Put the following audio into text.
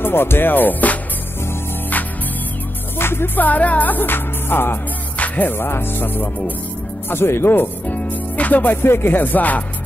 No motel. Vou me parar. Ah, relaxa, meu amor. Ajoelhou? Então vai ter que rezar.